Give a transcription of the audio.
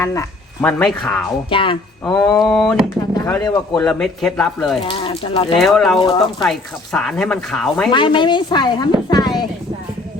น่ะ มันไม่ขาว จ้า อ๋อ นี่เขาเรียกว่ากลเม็ดเคล็ดลับเลย จ้าแต่เรา แล้วเราต้องใส่สารให้มันขาวไหม ไม่ใส่ค่ะไม่ใส่